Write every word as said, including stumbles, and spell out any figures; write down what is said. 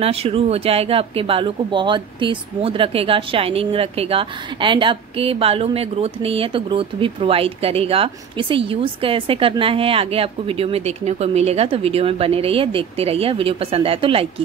शुरू हो जाएगा। आपके बालों को बहुत ही स्मूथ रखेगा, शाइनिंग रखेगा एंड आपके बालों में ग्रोथ नहीं है तो ग्रोथ भी प्रोवाइड करेगा। इसे यूज़ कैसे करना है आगे आपको वीडियो में देखने को मिलेगा, तो वीडियो में बने रहिए, देखते रहिए। वीडियो पसंद आए तो लाइक कीजिए।